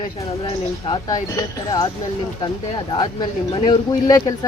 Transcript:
ಅಂದರೆ ನಿಮ್ಮ ತಾತ ಇದ್ದಿರ್ತಾರೆ, ಆದ್ಮೇಲೆ ನಿಮ್ಮ ತಂದೆ, ಅದಾದ್ಮೇಲೆ ನಿಮ್ಮ ಮನೆಯವ್ರಿಗೂ ಇಲ್ಲೇ ಕೆಲಸ.